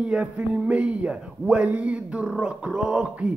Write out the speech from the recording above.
100% وليد الركراكي.